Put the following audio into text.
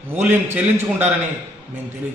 మూల్యం చెల్లించుకుంటారని మేము తెలియజేస్తున్నాం.